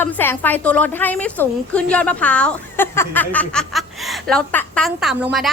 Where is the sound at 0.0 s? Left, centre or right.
Centre.